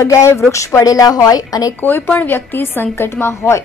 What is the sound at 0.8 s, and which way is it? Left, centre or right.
Speech, left.